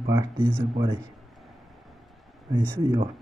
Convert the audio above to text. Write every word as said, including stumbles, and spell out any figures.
Parte deles agora aí. É isso aí, ó.